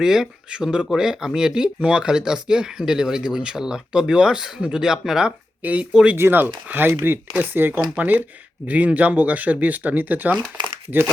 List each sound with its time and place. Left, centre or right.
0.0 s speech: centre
5.6 s speech: right
6.1 s speech: right